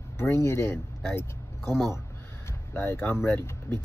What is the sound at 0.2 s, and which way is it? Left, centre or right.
Speech, left.